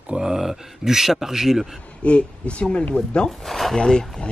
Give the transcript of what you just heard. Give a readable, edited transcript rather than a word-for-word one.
Quoi, du chapargile. Et si on met le doigt dedans, regardez.